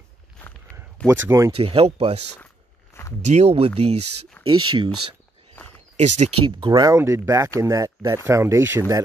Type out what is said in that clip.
What's going to help us deal with these issues is to keep grounded back in that foundation, that